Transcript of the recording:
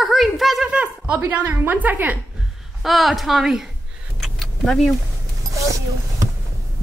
Hurry, fast, fast, fast. I'll be down there in 1 second. Oh, Tommy. Love you. Love you.